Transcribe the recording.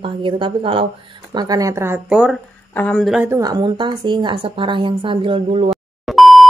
Gitu. Tapi kalau makannya teratur, alhamdulillah itu nggak muntah sih, nggak separah yang Sabil dulu.